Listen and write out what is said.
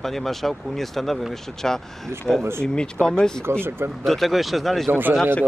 Panie marszałku, nie stanowią. Jeszcze trzeba mieć pomysł i do tego jeszcze znaleźć wykonawcę.